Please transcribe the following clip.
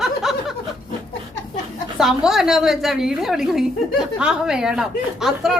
സംഭവം എന്നാന്ന് വെച്ചാ വീഡിയോ വിളിക്കണമെങ്കിൽ ആ വേണം അത്ര.